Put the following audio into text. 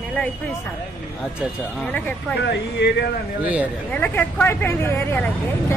నెల అయిపోయింది సార్. అచ్చా అచ్చా. నెలకు ఎక్కువ ఈ ఏరియా నెలకు ఎక్కువ అయిపోయింది ఈ ఏరియాలో అయితే.